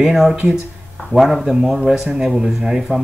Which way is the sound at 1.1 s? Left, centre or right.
Centre.